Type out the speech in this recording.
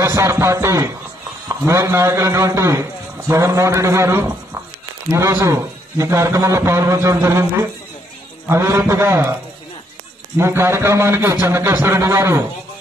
YSR party main నాయకులైనటువంటి Jaganmohan Reddy గారు ఈరోజు ఈ కార్యక్రమంలో పాల్గొనడం జరిగింది. అదే రీతిగా ఈ కార్యక్రమానికి చెన్నకేశవరెడ్డి గారు